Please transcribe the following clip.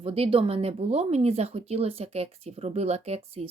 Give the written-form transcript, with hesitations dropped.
Води дома не було, мені захотілося кексів. Робила кекси із